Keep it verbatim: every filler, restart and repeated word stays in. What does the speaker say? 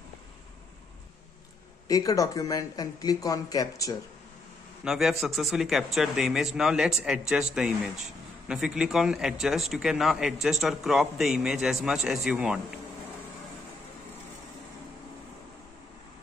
Take a document and click on capture. Now we have successfully captured the image. Now let's adjust the image. Now if you click on adjust, you can now adjust or crop the image as much as you want.